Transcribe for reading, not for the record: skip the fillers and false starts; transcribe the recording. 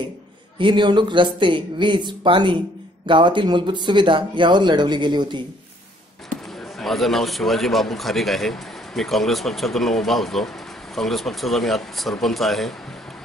ही निवडणूक रस्ते, वीज, पाणी, गावातील मूलभूत सुविधा यावर लढवली गेली होती. माझं नाव शिवाजी बाबू खारीक आहे. मी काँग्रेस पक्षातून उभा होतो. काँग्रेस पक्षाचा मी आज सरपंच आहे.